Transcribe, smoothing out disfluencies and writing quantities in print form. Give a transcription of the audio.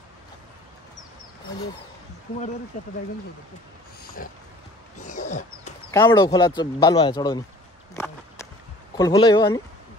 कहाँबाट हो खोला बालुवा चढाउने? खोलखोलै हो अनि।